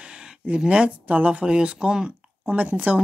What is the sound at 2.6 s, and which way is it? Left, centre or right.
Speech, right.